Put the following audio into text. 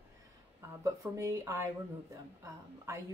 But for me, I remove them. I